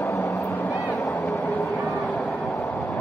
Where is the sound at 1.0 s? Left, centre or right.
Left.